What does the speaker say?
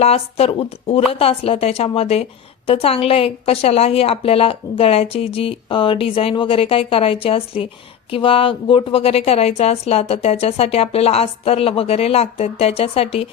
अस्तर उरत असलं त्याच्यामध्ये तर चांगलं आहे. कशालाही आपल्याला गळ्याची जी डिझाईन वगैरे काही करायची असली किंवा गोट वगैरे करायचा असला तर त्याच्यासाठी आपल्याला अस्तर वगैरे लागतं. त्याच्यासाठी.